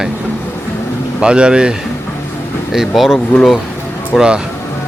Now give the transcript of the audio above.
বাজারে এই বরফগুলো ওরা।